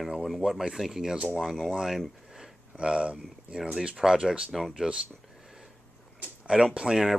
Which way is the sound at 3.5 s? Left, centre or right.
Centre.